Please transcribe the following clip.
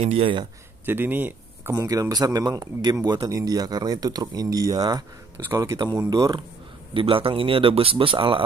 India ya. Jadi ini kemungkinan besar memang game buatan India karena itu truk India. Terus kalau kita mundur di belakang ini ada bus-bus ala.